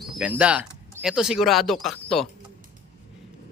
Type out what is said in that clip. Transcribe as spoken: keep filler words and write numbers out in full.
Ganda. Ito sigurado kakto.